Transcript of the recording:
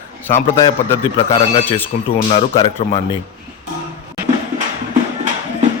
సాంప్రదాయ పద్ధతి ప్రకారంగా చేసుకుంటూ ఉన్నారు కార్యక్రమాన్ని.